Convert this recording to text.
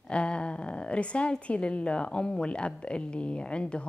رسالتي للأم والأب اللي عندهم.